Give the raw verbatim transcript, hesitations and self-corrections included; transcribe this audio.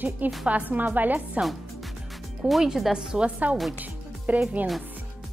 E faça uma avaliação. Cuide da sua saúde. Previna-se.